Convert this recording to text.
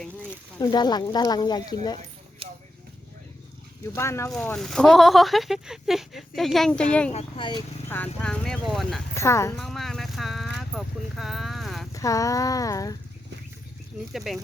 บ่งให้ ดูด้านหลังด้านหลังอยากกินด้วย อยู่บ้านนะวอน โอ้ยจะแย่งจะแย่ง ผัดไทยผ่านทางแม่วอนอ่ะ ค่ะ ขอบคุณมาก ๆ นะคะ ขอบคุณค่ะ ค่ะ นี่จะแบ่ง